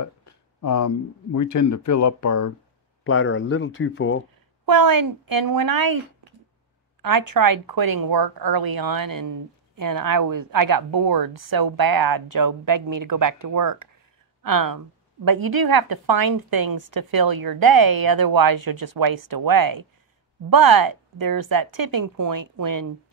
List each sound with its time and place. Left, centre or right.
0.6 s speech: left
3.0 s speech: left
4.6 s speech: right
7.0 s speech: right